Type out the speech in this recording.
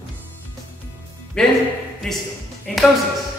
Bien, listo. Entonces,